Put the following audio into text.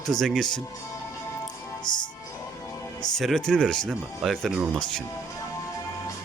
Da zenginsin. Servetini verirsin ama ayaklarının olması için.